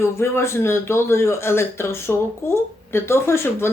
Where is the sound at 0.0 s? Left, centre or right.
Left.